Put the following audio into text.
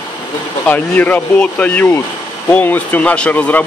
Они работают! Полностью наша разработка.